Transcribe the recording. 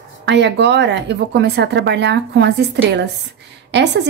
Aí, agora, eu vou começar a trabalhar com as estrelas. Essas